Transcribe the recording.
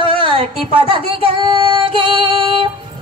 పదవి గల్గి.